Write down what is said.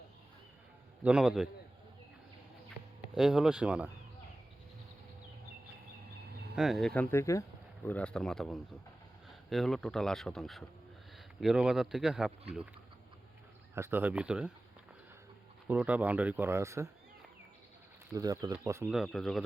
ধন্যবাদ ভাই। এই হলো সীমানা। হ্যাঁ, এখান থেকে ওই রাস্তার মাথা পর্যন্ত। এই হলো টোটাল 8 শতাংশ। গেরো বাজার থেকে হাফ কিলো আসতে হয় ভিতরে। পুরোটা বাউন্ডারি করা আছে। যদি আপনাদের পছন্দ হয়, আপনারা যোগাযোগ।